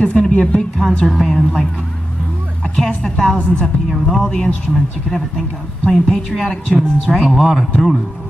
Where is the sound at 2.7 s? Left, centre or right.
Centre.